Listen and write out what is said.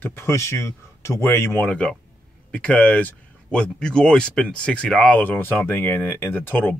to push you to where you want to go. Because you can always spend $60 on something and it's a total